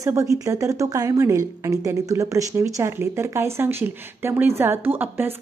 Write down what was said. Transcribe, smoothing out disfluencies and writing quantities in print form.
बघितलं तर तो काय म्हणेल आणि त्याने तुला प्रश्न विचारले तर काय सांगशील, त्यामुळे जा तू अभ्यास.